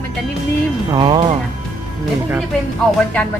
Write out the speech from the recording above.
มันจะนิ่ม อ๋อ ๆเดี๋ยวพรุ่งนี้จะเป็นออกวันจันทร์